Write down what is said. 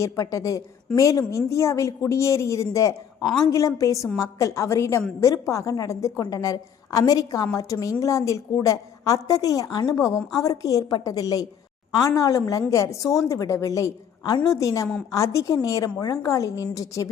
ஏற்பட்டது. மேலும் இந்தியாவில் குடியேறியிருந்த ஆங்கிலம் பேசும் மக்கள் அவரிடம் வெறுப்பாக நடந்து கொண்டனர். அமெரிக்கா மற்றும் இங்கிலாந்தில் கூட அத்தகைய அனுபவம் அவருக்கு ஏற்பட்டதில்லை. ஆனாலும் லங்கர் சோர்ந்து விடவில்லை. அனுதினமும் அதிக நேரம் முழங்காலில் நின்று.